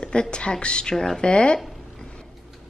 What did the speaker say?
The texture of it.